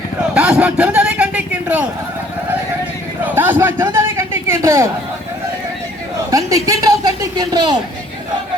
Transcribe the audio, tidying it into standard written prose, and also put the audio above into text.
டாஸ்மாக் திறந்ததை கண்டிக்கின்றோம். டாஸ்மாக் திறந்ததை கண்டிக்கின்றோம். கண்டிக்கின்றோம், கண்டிக்கின்றோம்.